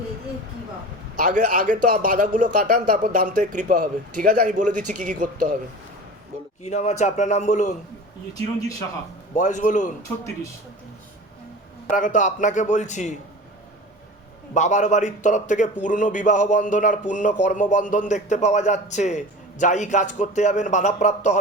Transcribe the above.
আগে আগে তো বাধাগুলো কাটান, তারপর ধাম থেকে কৃপা হবে। ঠিক আছে, আমি বলে দিচ্ছি কী কী করতে হবে। বলুন, কী নাম আছে আপনার? নাম বলুন। চিরঞ্জিত সাহা। বয়স বলুন। 36। তার আগে তো আপনাকে বলছি, বাবার বাড়ির তরফ থেকে পূর্ণ বিবাহ বন্ধন আর পূর্ণ কর্মবন্ধন দেখতে পাওয়া যাচ্ছে। যাই কাজ করতে যাবেন বাধাপ্রাপ্ত হবে।